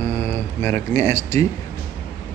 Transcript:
Mereknya SD.